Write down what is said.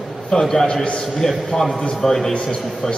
Fellow graduates, we have pondered this very day since we first